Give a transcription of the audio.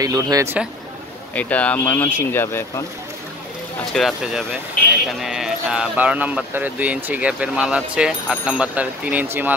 Load হয়েছে, এটা ময়মনসিংহ যাবে এখন, আজকে রাত্রে যাবে। এখানে 12 নম্বর তারে 2 ইঞ্চি গ্যাপের মাল আছে, 8 নম্বর তারে 3 ইঞ্চি মাল।